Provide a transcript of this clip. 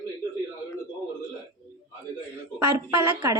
பற்பல.